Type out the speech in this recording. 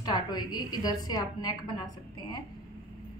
Start होएगी। इधर से आप नेक बना सकते हैं।